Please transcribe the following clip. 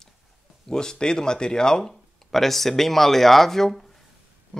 Gostei do material, parece ser bem maleável.